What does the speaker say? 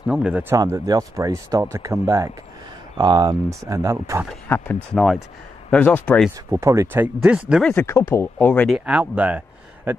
Normally the time that the ospreys start to come back, and that'll probably happen tonight. Those ospreys will probably take this. There is a couple already out there.